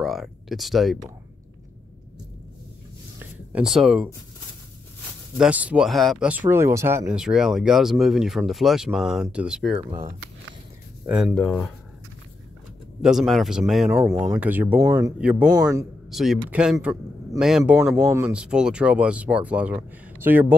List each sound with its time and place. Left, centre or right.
0.0 s speech: centre
3.2 s a sound: centre
5.4 s speech: centre
9.8 s speech: centre
11.1 s speech: centre
13.0 s speech: centre
15.1 s speech: centre
16.1 s a man's voice: centre